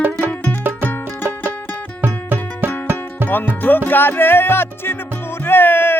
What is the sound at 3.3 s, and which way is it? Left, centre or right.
Music, left.